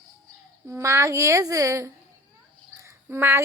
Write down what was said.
মা গিয়েছে, মা।